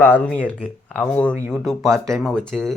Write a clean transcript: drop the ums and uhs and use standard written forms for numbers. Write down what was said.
அருமையாக இருக்குது. அவங்க ஒரு யூடியூப் பார்ட் டைமாக வச்சு.